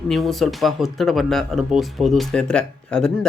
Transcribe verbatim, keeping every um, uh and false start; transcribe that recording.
ನೀವು ಸ್ವಲ್ಪ ಒತ್ತಡವನ್ನು ಅನುಭವಿಸ್ಬೋದು ಸ್ನೇಹಿತರೆ. ಅದರಿಂದ.